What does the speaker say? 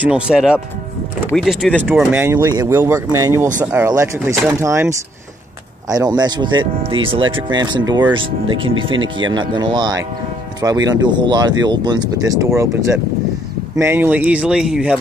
Setup. We just do this door manually. It will work manual or electrically sometimes. I don't mess with it. These electric ramps and doors, they can be finicky, I'm not gonna lie. That's why we don't do a whole lot of the old ones, but this door opens up manually easily. You have